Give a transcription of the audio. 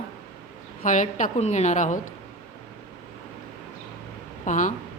हळद टाकून घेणार आहोत. पहा.